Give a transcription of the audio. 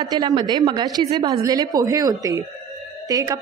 पातेल्यामध्ये मगाशी जे भाजलेले पोहे होते ते एका